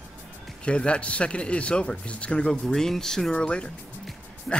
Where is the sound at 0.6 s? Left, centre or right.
Centre.